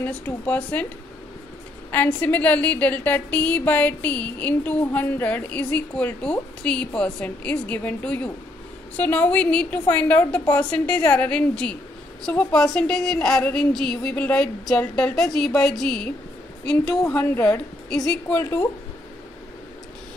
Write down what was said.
Minus 2%, and similarly delta T by T into 100 is equal to 3% is given to you. So now we need to find out the percentage error in G. So for percentage in error in G, we will write delta G by G into 100 is equal to